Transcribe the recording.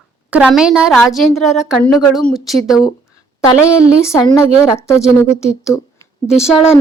ಕ್ರಮೇಣ ರಾಜೇಂದ್ರರ ಕಣ್ಣುಗಳು ಮುಚ್ಚಿದ್ದವು. ತಲೆಯಲ್ಲಿ ಸಣ್ಣಗೆ ರಕ್ತ ಜಿನುಗುತ್ತಿತ್ತು. ದಿಶಾಳ.